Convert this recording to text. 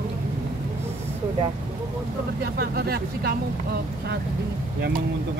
Sudah. Seperti apa reaksi kamu saat ini? Yang menguntungkan.